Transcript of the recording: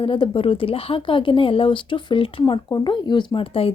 ಅದು ಬರುವುದಿಲ್ಲ. ಹಾಗಾಗಿ ನಾನು ಎಲ್ಲವಷ್ಟು ಫಿಲ್ಟ್ರ್ ಮಾಡಿಕೊಂಡು ಯೂಸ್ ಮಾಡ್ತಾ.